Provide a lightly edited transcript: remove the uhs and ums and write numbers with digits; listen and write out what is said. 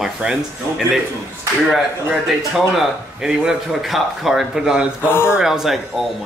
My friends, and we were at Daytona, and he went up to a cop car and put it on his bumper, and I was like, oh my.